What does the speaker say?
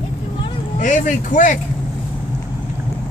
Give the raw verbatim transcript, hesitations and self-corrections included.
Avery, quick!